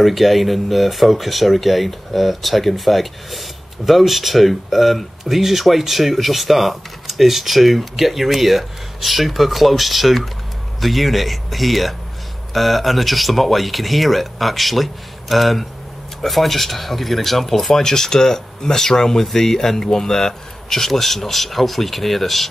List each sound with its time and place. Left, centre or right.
0.0 s speech: centre